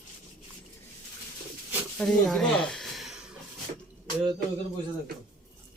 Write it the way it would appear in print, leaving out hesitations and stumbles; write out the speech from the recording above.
আরে আরে। তো ওখানে বসে থাকো।